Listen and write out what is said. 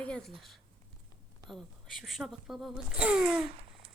Geldiler. Baba baba, şimdi şuna bak, baba bak.